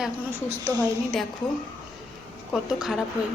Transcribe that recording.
এখনও সুস্থ হয়নি, দেখো কত খারাপ হয়ে।